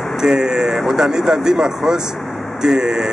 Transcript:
Και όταν ήταν δήμαρχος και